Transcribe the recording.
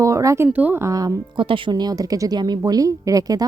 ওরা কিন্তু কথা শুনে, ওদেরকে যদি আমি বলি রেখে দাও।